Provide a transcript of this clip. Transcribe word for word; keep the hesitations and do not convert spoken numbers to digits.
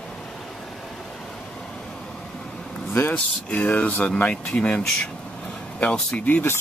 This is a nineteen inch L C D display.